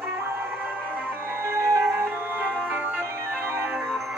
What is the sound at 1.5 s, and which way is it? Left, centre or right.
Music, right.